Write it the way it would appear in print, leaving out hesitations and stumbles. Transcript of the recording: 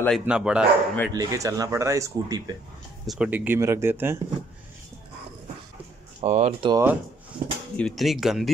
इतना बड़ा हेलमेट लेके चलना पड़ रहा है स्कूटी पे। इसको डिग्गी में रख देते हैं। और तो और इतनी गंदी।